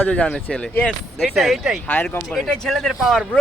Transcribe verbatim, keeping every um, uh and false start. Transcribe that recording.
জানে ছেলে। ইয়েস, এটাই এটাই হায়ার কোম্পানি। এটাই ছেলেদের পাওয়ার ব্রো।